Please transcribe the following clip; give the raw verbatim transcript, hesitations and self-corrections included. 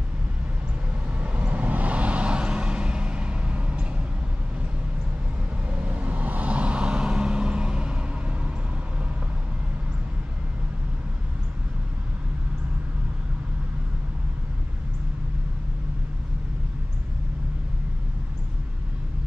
(no speech)